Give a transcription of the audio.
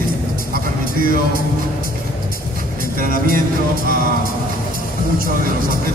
Ha permitido entrenamiento a muchos de los atletas.